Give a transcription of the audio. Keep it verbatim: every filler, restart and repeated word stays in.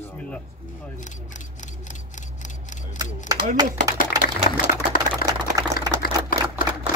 Bismillah. Hayırlı olsun. Hayırlı olsun.